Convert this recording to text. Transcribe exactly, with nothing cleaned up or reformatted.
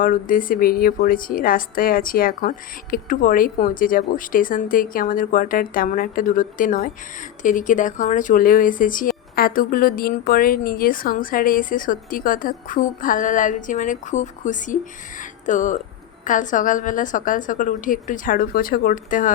উদ্দেশ্যে বেরিয়ে পড়েছি, রাস্তায় আছি এখন, একটু পরেই পৌঁছে যাব। স্টেশন থেকে আমাদের কোয়ার্টার তেমন একটা দূরত্বে নয়। তো এদিকে দেখো আমরা চলেও এসেছি। এতগুলো দিন পরে নিজের সংসারে এসে সত্যি কথা খুব ভালো লাগছে, মানে খুব খুশি। তো কাল সকালবেলা সকাল সকাল উঠে একটু ঝাড়ু পোছা করতে হবে।